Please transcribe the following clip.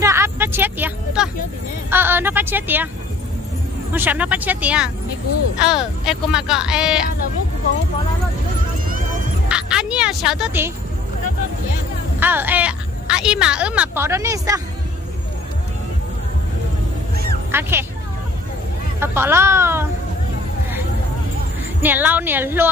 Nó bắt chết tiền tôi nó bắt chết tiền nó sợ nó bắt chết tiền em cũng mà có anh nhia sợ tôi tiền em mà bỏ đó này sao? Ok, bỏ lo nè lau nè lúa.